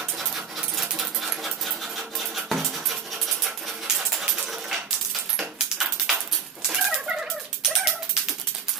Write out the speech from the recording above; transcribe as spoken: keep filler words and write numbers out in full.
(no speech)